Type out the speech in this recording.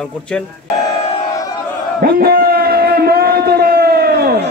করছেন। বন্দে মাতরম।